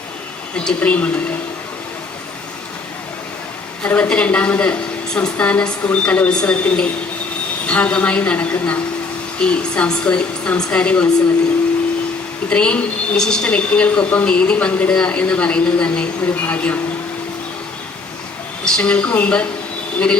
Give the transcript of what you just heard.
മറ്റ് പ്രിയമുള്ളവരെ, 62-ാമത് സംസ്ഥാന സ്കൂൾ കലോത്സവത്തിന്റെ ഭാഗമായി നടക്കുന്ന ഈ സാംസ്കാരികോത്സവത്തിൽ ഇത്രയും വിശിഷ്ട വ്യക്തികൾക്കൊപ്പം വേദി പങ്കിടുക എന്ന് പറയുന്നത് തന്നെ ഒരു ഭാഗ്യമാണ്. വർഷങ്ങൾക്ക് മുമ്പ് ഇവരിൽ